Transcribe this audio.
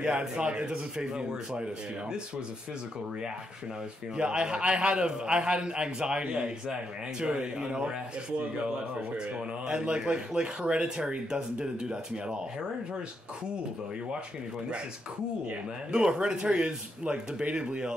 Yeah, it's not. It doesn't faze me in the slightest, you know. This was a physical reaction I was feeling. Yeah, I had an anxiety. Yeah, exactly. Anxiety, to it, you know. Unrest. You go, oh, what's going on? And like Hereditary didn't do that to me at all. Hereditary is cool though. You're watching it and you're going, this is cool, man. No, Hereditary is like debatably